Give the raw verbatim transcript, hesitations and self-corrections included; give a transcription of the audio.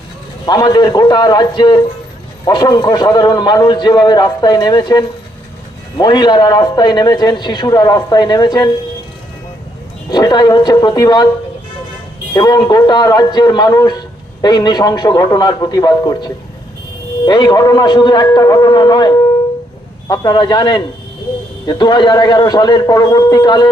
আমাদের গোটা রাজ্যের অসংখ্য সাধারণ মানুষ যেভাবে রাস্তায় নেমেছেন, মহিলারা রাস্তায় নেমেছেন, শিশুরা রাস্তায় নেমেছেন, সেটাই হচ্ছে প্রতিবাদ। এবং গোটা রাজ্যের মানুষ এই নৃশংস ঘটনার প্রতিবাদ করছে। এই ঘটনা শুধু একটা ঘটনা নয়, আপনারা জানেন যে দু হাজার এগারো সালের পরবর্তীকালে।